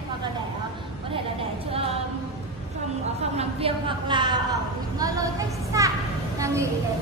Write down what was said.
Hoặc là để có thể là để ở phòng làm việc hoặc là ở những nơi khách sạn nhà nghỉ để.